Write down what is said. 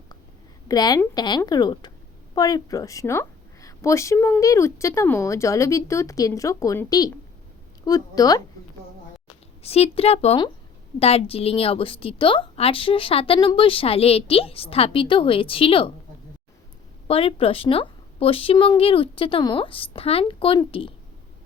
Grand Trunk Road. পরের প্রশ্ন, পশ্চিমবঙ্গের উচ্চতম জলবিদ্যুৎ কেন্দ্র কোনটি? উত্তর সিদ্রাপং, দার্জিলিংয়ে অবস্থিত। 1897 সালে এটি স্থাপিত হয়েছিল। পরের প্রশ্ন, পশ্চিমবঙ্গের উচ্চতম স্থান কোনটি?